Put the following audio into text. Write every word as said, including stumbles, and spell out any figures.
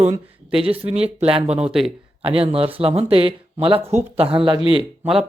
तेजस्विनी एक प्लॅन बनवते आणि या नर्सला म्हणते, मला खूप तहान लागली आहे, मला.